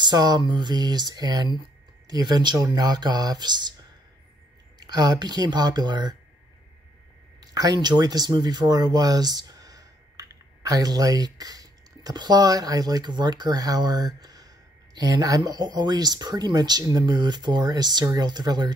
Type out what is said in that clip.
Saw movies and the eventual knockoffs became popular. I enjoyed this movie for what it was. I like the plot, I like Rutger Hauer, and I'm always pretty much in the mood for a serial thriller.